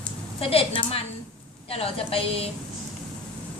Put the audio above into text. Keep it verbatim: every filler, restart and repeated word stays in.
เสด็จน้ำมัน เดี๋ยวเราจะไป